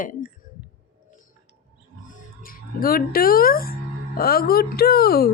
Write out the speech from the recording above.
Guddu, ও Guddu.